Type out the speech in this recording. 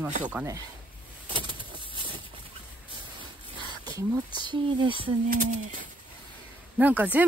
ましょうかね。気持ちいいですね。なんか全